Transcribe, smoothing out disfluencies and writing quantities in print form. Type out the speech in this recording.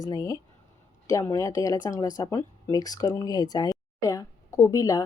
नाही आहे, त्यामुळे आता याला चांगलं असं आपण मिक्स करून घ्यायचं आहे. त्या कोबीला.